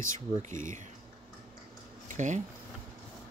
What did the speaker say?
Rookie. Okay.